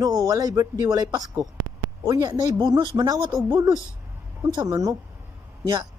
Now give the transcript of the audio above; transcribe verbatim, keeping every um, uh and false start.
Walay birthday, walay Pasko. Unya nay bonus, manawat og bonus. Unsa man mo? Nya.